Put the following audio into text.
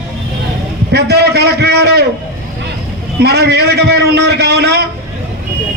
పెద్దలు కలెక్టర్ గారు మన వేదిక పైన ఉన్నారు కావున.